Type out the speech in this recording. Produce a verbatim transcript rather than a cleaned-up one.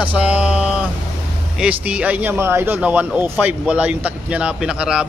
Sa S T I niya mga idol na one oh five, wala yung takip niya na pinaka-rubber.